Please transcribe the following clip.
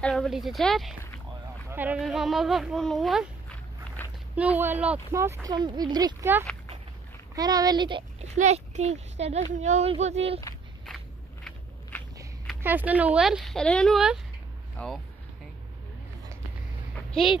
Här har vi lite träd. Här har vi mamma, pappa och Noel. Noel latmask som vill dricka. Här har vi lite klättringsställe som jag vill gå till. Här står Noel, eller hur Noel? Ja. Hej. Hit.